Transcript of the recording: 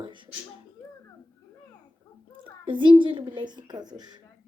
Zincir bileklik hazır.